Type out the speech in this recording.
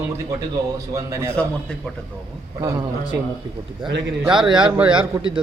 ಮೂರ್ತಿ ಕೊಟ್ಟಿದ್ವು ಅವು ಶಿವಂದನೆ. ಉತ್ಸವ ಮೂರ್ತಿ ಕೊಟ್ಟಿದ್ದು ಅವು. ಹಾಂ, ಉತ್ಸವ ಮೂರ್ತಿ ಕೊಟ್ಟಿದ್ದ. ಯಾರು ಯಾರು ಯಾರು ಕೊಟ್ಟಿದ್ದು?